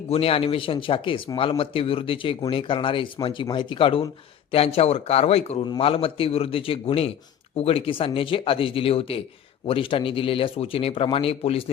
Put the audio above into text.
गुन्हे अन्वेषण शाखेस मालमत्तेविरुद्धचे गुन्हे करणाऱ्या इसमांची माहिती काढून त्यांच्यावर कारवाई करून मालमत्तेविरुद्धचे गुन्हे उघडकीस आणण्याचे आदेश दिले होते. वरिष्ठांनी दिलेल्या सूचनेप्रमाणे पोलीस.